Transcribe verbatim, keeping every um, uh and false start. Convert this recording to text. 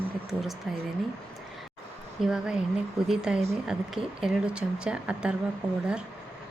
ನಿಮಗೆ ತೋರಿಸ್ತಾ ಇದ್ದೀನಿ. ಇವಾಗ ಎಣ್ಣೆ ಕುದೀತಾ ಇದೆ. ಅದಕ್ಕೆ ಎರಡು ಚಮಚ ಅಥರ್ವ ಪೌಡರ್.